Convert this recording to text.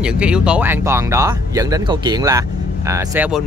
Những cái yếu tố an toàn đó dẫn đến câu chuyện là xe Volvo.